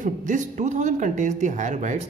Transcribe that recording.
This 2000 contains the higher bytes.